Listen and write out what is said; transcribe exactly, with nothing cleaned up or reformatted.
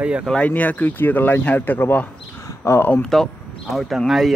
ហើយកន្លែងនេះគឺជាកន្លែងហែលទឹករបស់អ៊ំតុឲ្យតែថ្ងៃ។